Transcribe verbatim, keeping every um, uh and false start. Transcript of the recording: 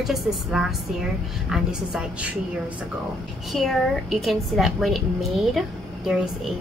Purchased this last year and this is like three years ago. Here you can see that when it made, there is a